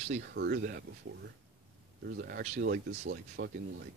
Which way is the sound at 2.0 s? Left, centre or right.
Right.